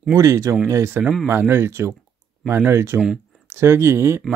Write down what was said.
무리중, 여기서는 마늘죽, 마늘중, 적이.